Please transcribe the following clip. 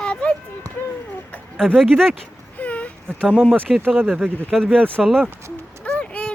Eve gidek. E tamam, maskeni tak hadi eve gidek. Hadi bir el salla.